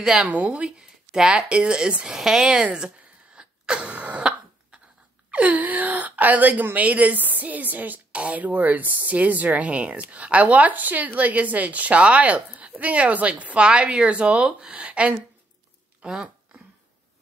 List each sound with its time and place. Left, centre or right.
0.0 s a woman's voice: centre
3.3 s throat clearing: centre
5.3 s a woman's voice: right